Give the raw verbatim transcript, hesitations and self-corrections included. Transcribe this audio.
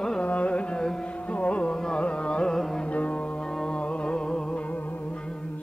Olan dost.